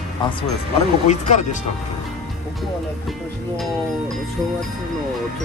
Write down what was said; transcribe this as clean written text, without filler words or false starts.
あ、そうです。あれ、ここいつからでしたっけ？ここはね、今年の正月のちょ